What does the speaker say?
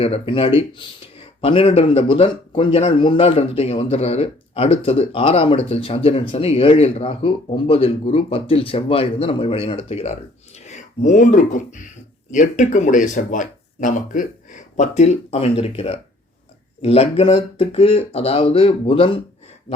பின்னாடி 12 இருந்த புதன் கொஞ்ச நாள் 3 நாள் இருந்துட்டு இங்கே வந்துடுறாரு. அடுத்தது 6ஆம் இடத்தில் சந்திரன் சனி, 7இல் ராகு, 9இல் குரு, 10இல் செவ்வாய் இருந்து நம்மை வழி நடத்துகிறார்கள். 3க்கும் 8க்கும் உடைய செவ்வாய் நமக்கு 10இல் அமைந்திருக்கிறார். லக்னத்துக்கு அதாவது புதன்.